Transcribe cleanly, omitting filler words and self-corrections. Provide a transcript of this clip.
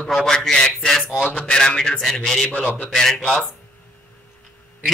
Property access all the parameters and variable of the parent class. It